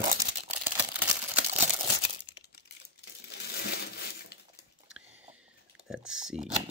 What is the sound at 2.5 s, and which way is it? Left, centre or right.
Coin, left.